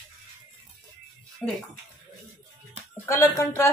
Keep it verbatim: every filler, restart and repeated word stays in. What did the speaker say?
देखो colour contrast.